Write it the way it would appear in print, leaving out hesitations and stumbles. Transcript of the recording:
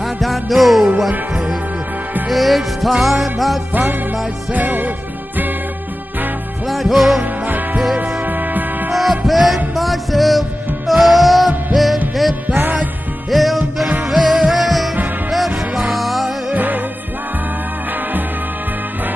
And I know one thing, each time I find myself flat on my face, I pick myself up and get back in the ring. That's life.